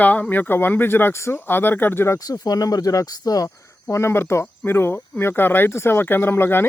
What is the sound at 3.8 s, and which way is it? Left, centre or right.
Speech, left.